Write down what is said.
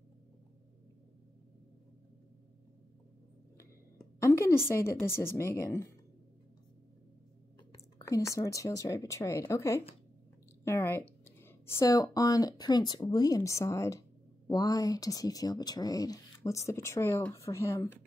I'm going to say that this is Meghan. Queen of Swords feels very betrayed. Okay. All right. So on Prince William's side, why does he feel betrayed? What's the betrayal for him?